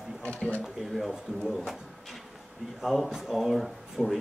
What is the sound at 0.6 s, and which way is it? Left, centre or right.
Speech, centre.